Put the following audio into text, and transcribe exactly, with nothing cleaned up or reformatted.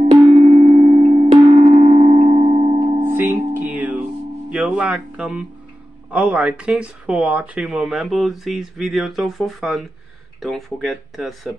Thank you. You're welcome. Alright, thanks for watching. Remember, these videos are for fun. Don't forget to subscribe.